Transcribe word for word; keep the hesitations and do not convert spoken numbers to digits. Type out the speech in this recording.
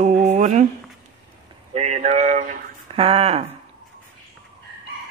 ศูนย์ สี่หนึ่ง ค่ะ